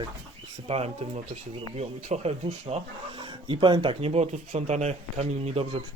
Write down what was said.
Jak sypałem tym, no to się zrobiło mi trochę duszno. I powiem tak, nie było tu sprzątane, Kamil mi dobrze.